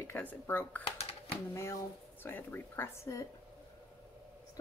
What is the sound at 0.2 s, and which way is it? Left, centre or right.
Speech, left.